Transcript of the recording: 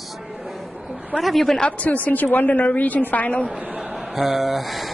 What have you been up to since you won the Norwegian final?